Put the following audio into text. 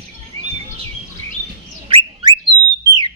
(no speech)